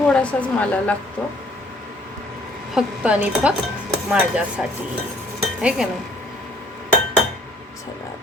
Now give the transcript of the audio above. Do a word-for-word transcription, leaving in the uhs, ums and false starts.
थोडासाच मला लागतो, फक्त आणि फक्त माझ्यासाठी, आहे का नाही? चला.